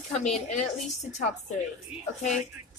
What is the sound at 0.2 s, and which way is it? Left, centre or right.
Speech, left.